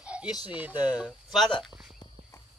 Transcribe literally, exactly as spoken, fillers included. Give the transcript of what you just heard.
This is the father.